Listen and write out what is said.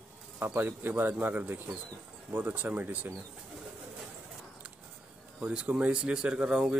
आप आज एक बार आजमा कर देखिए इसको, बहुत अच्छा मेडिसिन है। और इसको मैं इसलिए शेयर कर रहा हूँ कि।